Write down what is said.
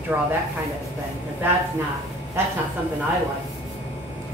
Draw that kind of thing, because that's not something I like.